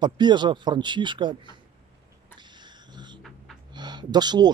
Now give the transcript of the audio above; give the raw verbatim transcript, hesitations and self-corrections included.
Папежа, Франчишка. Дошло.